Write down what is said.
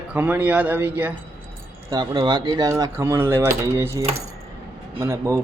ખમણ યાદ આવી ગયા, તો આપણે વાટીદાળના ખમણ લેવા જઈએ છીએ. મને બહુ.